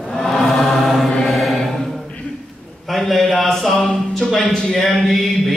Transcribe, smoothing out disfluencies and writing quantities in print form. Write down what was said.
Amen. Thánh lễ đã xong, chúc anh chị em đi.